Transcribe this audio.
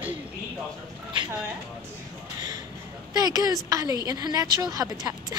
There goes Ali in her natural habitat.